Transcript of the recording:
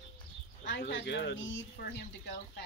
I Really had no need for him to go fast.